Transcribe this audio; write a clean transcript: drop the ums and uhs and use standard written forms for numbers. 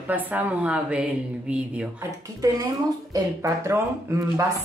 Pasamos a ver el vídeo. Aquí tenemos el patrón base.